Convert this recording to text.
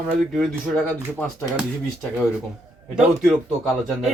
আমরা বিক্রি করি 200 টাকা, 205 টাকা, 220 টাকা ওইরকম। এটা অতিরিক্ত কালো চান্দেরি।